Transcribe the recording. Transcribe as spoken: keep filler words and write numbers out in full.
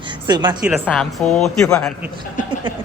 ซื้อมาทีละสามฟูอยู่บ้าน.